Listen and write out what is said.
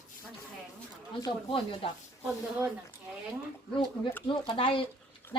มันแข็ง มันสมควรอยู่ดอก คนเดินน่ะแข็ง ลูกก็ได้